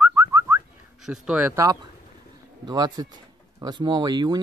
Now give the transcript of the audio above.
Шестой этап, 28 июня.